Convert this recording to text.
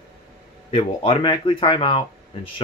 It will automatically time out and shut.